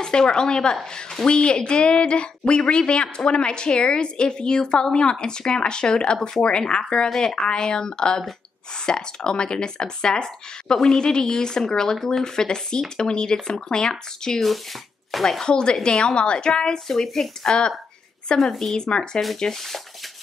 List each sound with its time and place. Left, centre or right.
0.0 s a woman's voice: centre
7.1 s speech: centre
7.3 s a woman's voice: centre
15.0 s speech: centre
15.4 s a woman's voice: left; by 19.8 s centre